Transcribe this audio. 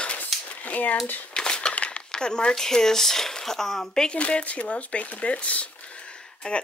And got Mark his bacon bits. He loves bacon bits. I got